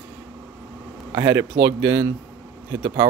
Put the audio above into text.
I had it plugged in, hit the power.